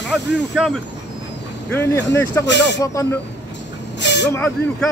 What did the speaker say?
معدلينه كامل. قالوا لي احنا نشتغلوا لا في وطننا. معدلينه كامل.